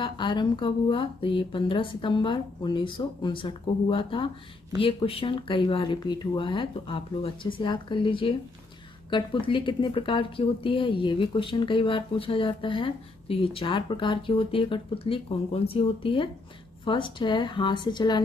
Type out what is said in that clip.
आरंभ कब हुआ? तो ये 15 सितंबर 1959 को हुआ था। ये क्वेश्चन कई बार रिपीट हुआ है, तो आप लोग अच्छे से याद कर लीजिए। कठपुतली कितने प्रकार की होती है? ये भी क्वेश्चन कई बार पूछा जाता है। तो ये 4 प्रकार की होती है कठपुतली। कौन कौन सी होती है? फर्स्ट है हाथ से चलाने।